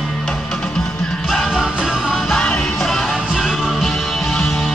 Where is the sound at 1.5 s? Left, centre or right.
Centre.